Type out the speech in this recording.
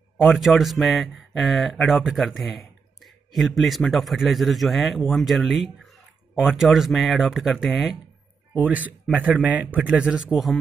Orchards में adopt करते हैं। हिल placement of fertilisers जो हैं वो हम जनरली ऑर्चर्ड्स में अडॉप्ट करते हैं और इस मेथड में फर्टिलाइजर्स को हम